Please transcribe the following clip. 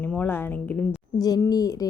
മോളാണെങ്കിലും Jenny.